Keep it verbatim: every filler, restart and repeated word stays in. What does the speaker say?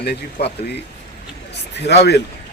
पाण्याची पातळी स्थिरावेल.